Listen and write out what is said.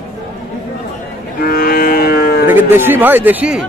এটা কি দেশি ভাই? দেশি?